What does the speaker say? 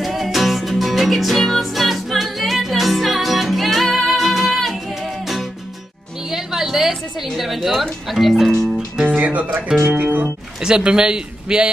De que echemos las maletas a la calle. Miguel Valdés es el interventor. Aquí está. Vistiendo traje típico. Es el primer día.